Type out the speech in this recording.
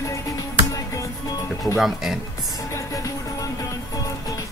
The program ends.